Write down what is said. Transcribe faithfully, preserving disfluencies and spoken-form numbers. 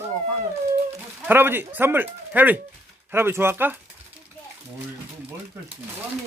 할아버지 선물 해리. 할아버지 좋아할까? 어이구, 뭘 것이냐.